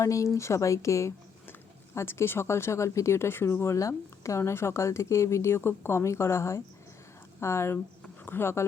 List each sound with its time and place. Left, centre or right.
0.0 s speech: left
2.0 s speech: left
3.8 s speech: left
8.2 s speech: left